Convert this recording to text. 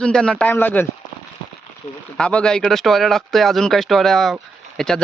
अजून त्यांना टाइम लागेल. हा बघा, इकडे स्टोऱ्या टाकतोय. अजून काही स्टोऱ्या याच्यात.